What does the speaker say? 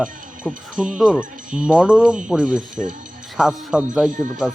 খুব সুন্দর মনোরম পরিবেশে সাজসজ্জায় কিন্তু।